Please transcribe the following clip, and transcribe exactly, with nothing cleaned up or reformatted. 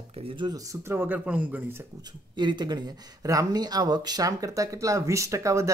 કરીએ. જોજો, સૂત્ર વગર પણ હું ગણી શકું છું, એ રીતે ગણીએ. રામની આવક શ્યામ કરતાં કેટલા? વીસ ટકા વધારે.